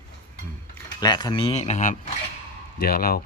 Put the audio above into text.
และคันนี้นะครับ เดี๋ยวเรา